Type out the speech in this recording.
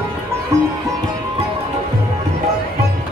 (no speech)